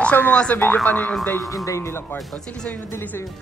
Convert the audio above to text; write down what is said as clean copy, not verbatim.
Show mo nga sa video paano yung inday nilang kwarto. Sige, sabi mo, dili, sabi mo.